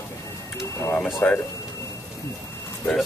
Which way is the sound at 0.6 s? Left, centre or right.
Left.